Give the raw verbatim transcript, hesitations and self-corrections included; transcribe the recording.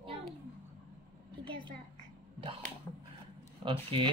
He does look. Okay.